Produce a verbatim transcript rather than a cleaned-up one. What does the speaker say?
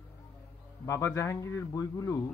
বাবা জাহাঙ্গীরের বইগুলো।